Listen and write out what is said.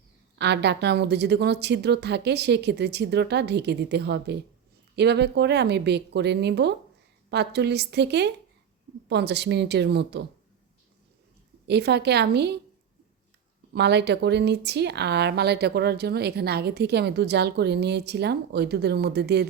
আর ঢাকনার মধ্যে যদি কোনো ছিদ্র থাকে সেক্ষেত্রে ছিদ্রটা ঢেকে দিতে হবে। এভাবে করে আমি বেক করে নিব 45 থেকে 50 মিনিটের মতো। এই ফাঁকে আমি মালাইটা করে নিচ্ছি। আর মালাইটা করার জন্য এখানে আগে থেকে আমি দুধ জাল করে নিয়েছিলাম, ওই দুধের মধ্যে দিয়ে।